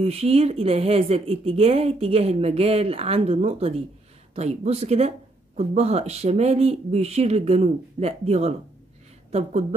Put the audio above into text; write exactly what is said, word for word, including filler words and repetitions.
يشير إلى هذا الاتجاه، اتجاه المجال عند النقطة دي. طيب بص كده، قطبها الشمالي بيشير للجنوب، لا دي غلط. طب قطبها.